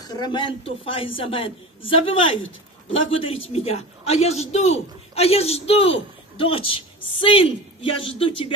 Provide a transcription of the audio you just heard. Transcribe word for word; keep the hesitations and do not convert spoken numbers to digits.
Храменту файзамен. Забывают благодарить меня. А я жду, а я жду, дочь, сын, я жду тебя.